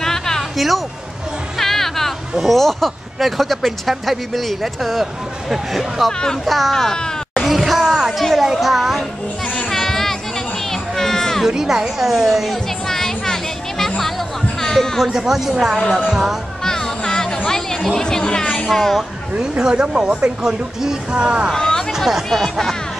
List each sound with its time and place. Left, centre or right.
0.0 s a sound: centre
1.6 s music: centre
2.4 s speech: centre
7.4 s a sound: centre
9.5 s music: centre
10.7 s children playing: centre
11.4 s speech: centre
12.8 s music: centre
15.0 s speech: centre
16.6 s music: centre
17.5 s children playing: centre
19.5 s speech: centre
21.5 s speech: centre
21.9 s speech: centre